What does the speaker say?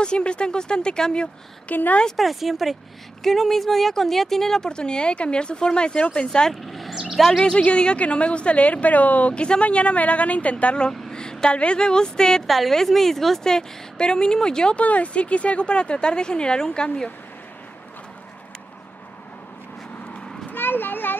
Siempre está en constante cambio, que nada es para siempre, que uno mismo día con día tiene la oportunidad de cambiar su forma de ser o pensar. Tal vez hoy yo diga que no me gusta leer, pero quizá mañana me dé la gana intentarlo. Tal vez me guste, tal vez me disguste, pero mínimo yo puedo decir que hice algo para tratar de generar un cambio. La, la, la.